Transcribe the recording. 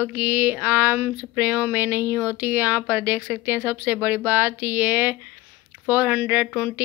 कि आम स्प्रेयों में नहीं होती। यहाँ पर देख सकते हैं, सबसे बड़ी बात ये 420।